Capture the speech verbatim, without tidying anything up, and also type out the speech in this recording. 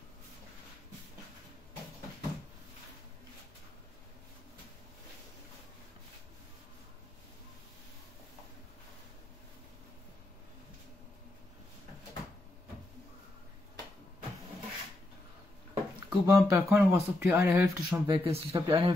Guck mal am Balkon raus, ob die eine Hälfte schon weg ist. Ich glaube, die eine